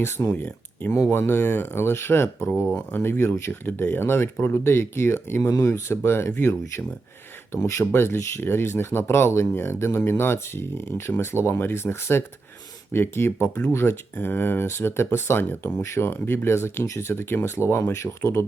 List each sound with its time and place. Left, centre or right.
0.0 s speech: left
0.3 s speech: left
0.9 s speech: left
1.3 s speech: left
5.4 s speech: left
5.6 s speech: left
16.8 s speech: left